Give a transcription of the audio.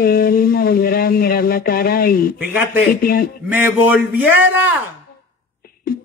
Él me volviera a mirar la cara y... Fíjate, me volviera.